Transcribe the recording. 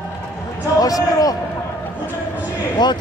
아, 힘들어. 와.